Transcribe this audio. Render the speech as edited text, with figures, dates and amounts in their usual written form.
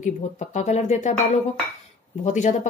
कि बहुत पक्का कलर देता है बालों को, बहुत ही ज़्यादा।